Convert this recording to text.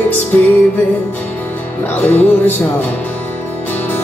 Baby, Hollywood is hard.